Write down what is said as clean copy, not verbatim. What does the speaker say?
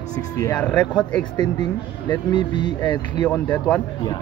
60 years. Yeah, record extending. Let me be clear on that one.